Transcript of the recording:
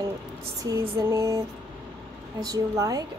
Season it as you like.